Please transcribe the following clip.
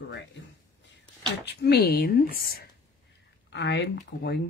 Gray, which means I'm going